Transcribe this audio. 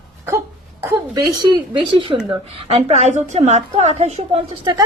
খুব খুব বেশি বেশি সুন্দর। অ্যান্ড প্রাইস হচ্ছে মাত্র 2850 টাকা।